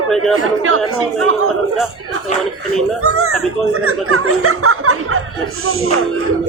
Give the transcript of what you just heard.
Kaya tinatanong ko ano, kay yung matanda, kay Taiwanese kanina. Sabi ko, ilan ba dito yung